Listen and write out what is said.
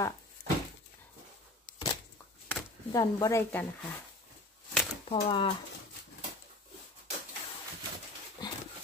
ดันบ่ได้กันค่ะ เพราะว่า